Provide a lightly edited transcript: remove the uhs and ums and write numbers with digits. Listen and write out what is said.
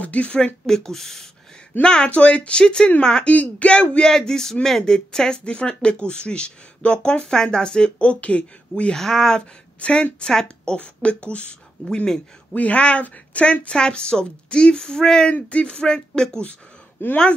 Different kpekus. Now, to a cheating man, e get where this men dey test different kpekus reach. They'll come find out say, okay, we have 10 type of kpekus women. We have 10 types of different, different kpekus. Once.